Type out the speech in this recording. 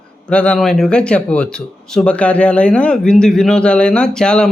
ప్రధానమైనవిగా చెప్పవచ్చు. శుభకార్యాలైనా విందు వినోదాలైనా చాలా.